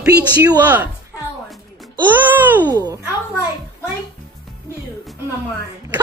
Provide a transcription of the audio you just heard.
Beat you up. Tell on you. Ooh! I was like, dude, in my mind.